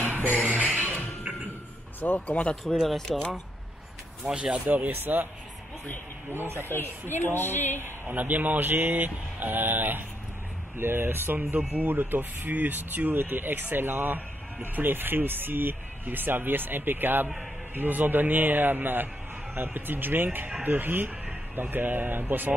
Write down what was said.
So, comment t'as trouvé le restaurant? Moi, j'ai adoré ça. Le nom s'appelle Bien mangé. On a bien mangé. Le sundubu, le tofu stew était excellent. Le poulet frit aussi. Le service impeccable. Ils nous ont donné un petit drink de riz. Donc, un boisson.